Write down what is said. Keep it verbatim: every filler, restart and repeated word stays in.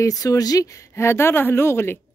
سورجي هذا راه l'ourlet.